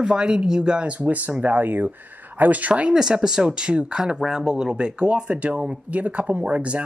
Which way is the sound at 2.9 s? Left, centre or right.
Centre.